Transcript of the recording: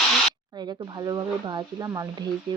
আর এটাকে ভালোভাবে ভাজলাম আর ভেজে।